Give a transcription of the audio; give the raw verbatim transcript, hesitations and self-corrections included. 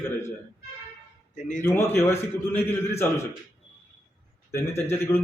करायची आहे. त्यांनी किंवा केवायसी कुठूनही केली तरी चालू शकते. त्यांनी त्यांच्या तिकडून.